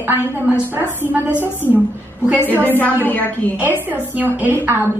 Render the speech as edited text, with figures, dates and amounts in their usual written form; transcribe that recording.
Ainda mais pra cima desse ossinho. Porque esse ossinho, abrir aqui. Esse ossinho, ele abre.